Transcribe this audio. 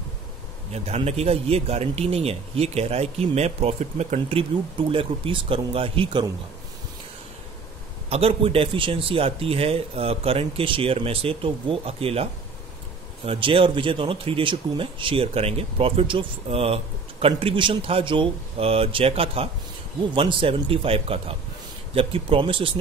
यह ध्यान रखिएगा, ये गारंटी नहीं है, ये कह रहा है कि मैं प्रॉफिट में कंट्रीब्यूट 2 लाख रुपीस करूंगा ही करूंगा। अगर कोई डेफिशिएंसी आती है करण के शेयर में से तो वो अकेला जय और विजय दोनों 3:2 में शेयर करेंगे। प्रॉफिट जो कंट्रीब्यूशन था जो जय का था वो 175 का था, जबकि प्रॉमिस इसने।